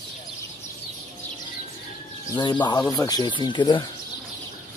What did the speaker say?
زي ما حضرتك شايفين كده.